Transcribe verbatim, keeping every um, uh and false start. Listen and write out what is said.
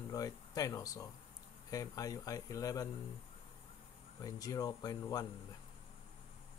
Android ten also, M I U I eleven point zero point one.